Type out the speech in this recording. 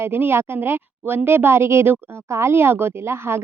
ಇದ್ದೀನಿ. ಯಾಕಂದರೆ ಒಂದೇ ಬಾರಿಗೆ ಇದು ಖಾಲಿ ಆಗೋದಿಲ್ಲ. ಹಾಗಾಗಿ.